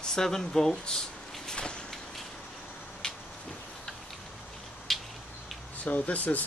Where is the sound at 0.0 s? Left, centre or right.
Centre.